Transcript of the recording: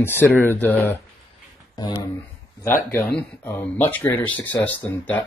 Consider that gun a much greater success than that.